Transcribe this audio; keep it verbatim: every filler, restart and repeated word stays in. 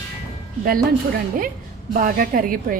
బెల్లం చూడండి, బాగా కరిగిపోయింది.